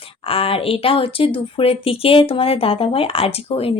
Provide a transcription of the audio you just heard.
আর এটা হচ্ছে দুপুরের দিকে তোমাদের দাদাভাই আজকেও এনে।